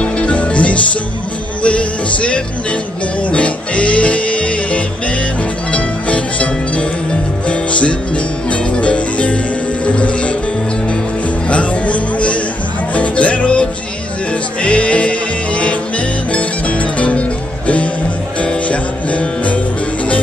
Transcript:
He's somewhere sitting in glory, amen. Somewhere sitting in glory, amen. I wonder where that old Jesus, amen. Well, shouting in glory.